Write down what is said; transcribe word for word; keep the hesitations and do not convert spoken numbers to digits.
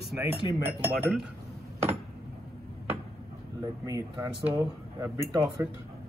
It's nicely muddled. Let me transfer a bit of it.